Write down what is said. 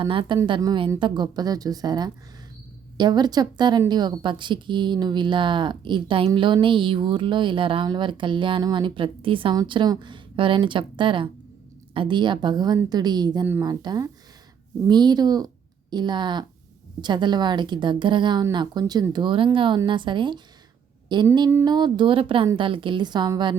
సనాతన ధర్మం ఎంత గొప్పదో చూసారా? ఎవరు చెప్తారండి ఒక పక్షికి నువ్వు ఇలా ఈ టైంలోనే ఈ ఊర్లో ఇలా రాములవారి కళ్యాణం అని ప్రతి సంవత్సరం ఎవరైనా చెప్తారా? అది ఆ భగవంతుడి ఇదన్నమాట. మీరు ఇలా చదలవాడికి దగ్గరగా ఉన్న, కొంచెం దూరంగా ఉన్నా సరే ఎన్నెన్నో దూర ప్రాంతాలకు వెళ్ళి స్వామివారిని.